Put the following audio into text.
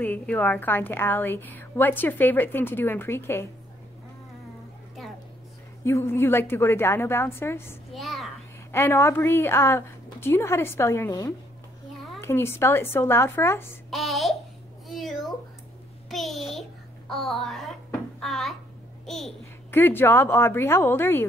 You are kind to Allie. What's your favorite thing to do in pre-K? You like to go to Dino Bouncers? Yeah. And Aubrie, do you know how to spell your name? Yeah. Can you spell it so loud for us? A-U-B-R-I-E. Good job, Aubrie. How old are you?